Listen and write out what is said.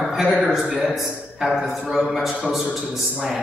Competitors' vents have the throat much closer to the slant.